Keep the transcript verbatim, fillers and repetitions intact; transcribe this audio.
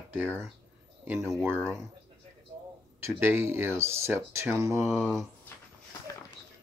There in the world. Today is September.